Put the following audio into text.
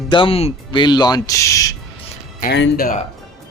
एकदम well launch and.